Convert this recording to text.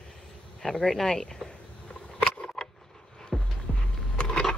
Have a great night.